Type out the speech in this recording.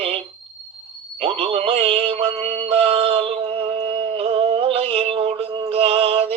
முதுமை வந்தாலும் மூலையில் ஒடுங்காதே.